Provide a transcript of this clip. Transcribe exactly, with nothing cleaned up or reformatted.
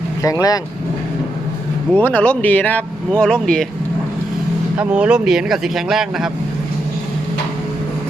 แข็งแรง หมูมันอารมณ์ดีนะครับ หมูอารมณ์ดี ถ้าหมูอารมณ์ดีมันก็สิแข็งแรงนะครับ